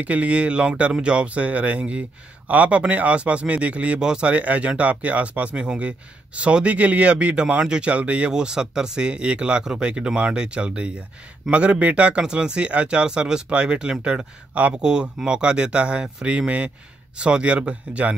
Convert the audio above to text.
के लिए long term jobs रहेंगी। आप अपने आसपास में देख लीजिए, बहुत सारे एजेंट आपके आसपास में होंगे। सऊदी के लिए अभी डिमांड जो चल रही है वो 70 से 1 लाख रुपए की डिमांड चल रही है। मगर बेटा consultancy HR service private limited आपको मौका देता है फ्री में सऊदी अरब जाने।